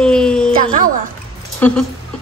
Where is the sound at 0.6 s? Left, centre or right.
Right.